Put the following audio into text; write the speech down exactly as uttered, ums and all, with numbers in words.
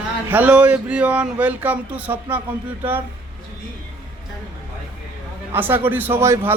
Hello everyone, welcome to Swapna Computer. আশা করি সবাই ভালো।